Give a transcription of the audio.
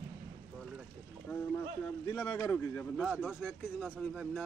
দিলাম 11 কেজি, না 10 1 কেজি মাছ আমি পাই না।